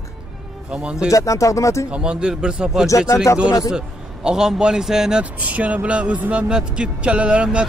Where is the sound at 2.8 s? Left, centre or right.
Left.